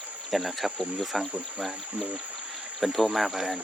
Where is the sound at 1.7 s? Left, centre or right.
Right.